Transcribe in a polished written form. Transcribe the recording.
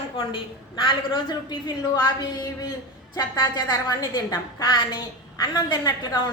అనుకోండి, 4 రోజులు టిఫిన్లు అవి ఇవి చెత్త చెదారం అన్నీ తింటాం. కానీ అన్నం తిన్నట్లుగా.